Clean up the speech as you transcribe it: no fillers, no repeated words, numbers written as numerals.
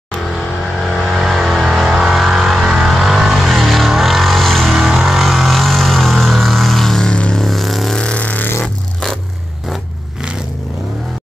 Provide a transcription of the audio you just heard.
(no speech)